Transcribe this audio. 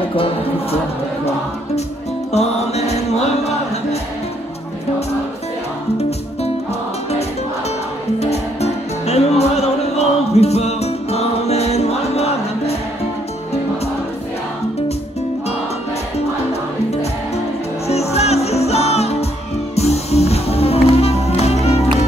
Encore plus fort encore. Emmène-moi voir la mer. Aime-moi dans le vent plus fort. Emmène-moi voir la mer. C'est ça, c'est ça.